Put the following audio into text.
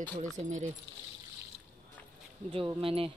थोड़े से मेरे जो मैंने।